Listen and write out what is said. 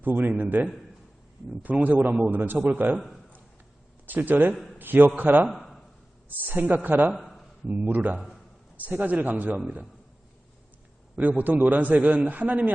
부분이 있는데 분홍색으로 한번 오늘은 쳐볼까요? 7절에 기억하라, 생각하라, 물으라. 세 가지를 강조합니다. 우리가 보통 노란색은 하나님이